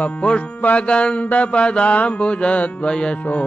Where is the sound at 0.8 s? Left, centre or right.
Left.